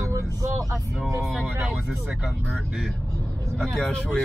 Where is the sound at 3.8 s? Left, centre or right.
Left.